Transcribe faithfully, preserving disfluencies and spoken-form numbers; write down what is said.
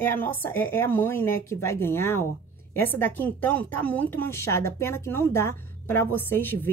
É a nossa, é, é a mãe, né, que vai ganhar, ó. Essa daqui, então, tá muito manchada. Pena que não dá pra vocês verem.